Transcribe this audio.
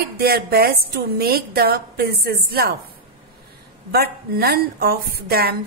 Their best to make the princess laugh, but none of them